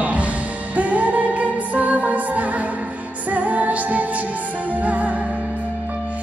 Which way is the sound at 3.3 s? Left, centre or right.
Right.